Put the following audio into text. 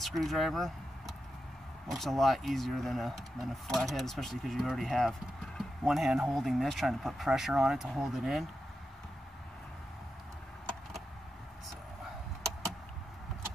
Screwdriver works a lot easier than a flathead, especially because you already have one hand holding this, trying to put pressure on it to hold it in. So.